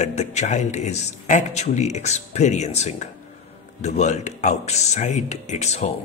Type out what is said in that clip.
That the child is actually experiencing the world outside its home.